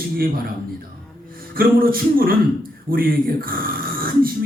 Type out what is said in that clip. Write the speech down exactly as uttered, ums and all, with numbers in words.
시기 바랍니다. 그러므로 친구는 우리에게 큰 힘이.